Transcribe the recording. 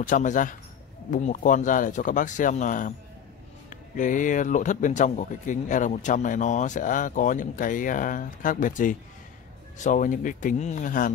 100 này ra, bung một con ra để cho các bác xem là cái nội thất bên trong của cái kính R100 này nó sẽ có những cái khác biệt gì so với những cái kính hàn.